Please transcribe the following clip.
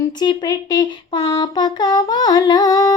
పెట్టే పాప కావాలా?